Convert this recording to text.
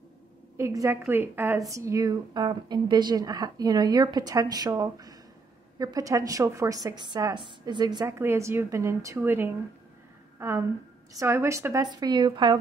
Exactly as you envision, you know, your potential for success is exactly as you've been intuiting. So I wish the best for you, pile